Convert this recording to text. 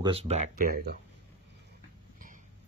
Focus back पे आएगा।